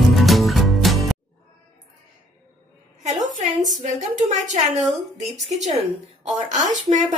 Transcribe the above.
Hello friends, welcome to my channel Deep's Kitchen. और आज मैं